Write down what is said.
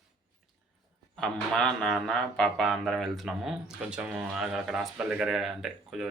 అమ్మ, నాన్న, పాప అందరం వెళ్తున్నాము. కొంచెం అక్కడ హాస్పిటల్ దగ్గర అంటే కొంచెం.